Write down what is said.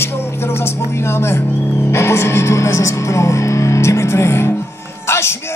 Kterou zazpomínáme na podzimní turné se skupinou Dimitri. Až mě